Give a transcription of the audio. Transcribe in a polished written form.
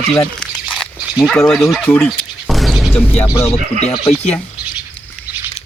સાચી વાત. હું કરવા જઉં ચોરી, ચમકી આપણે હવે ખૂટ્યા પૈસા.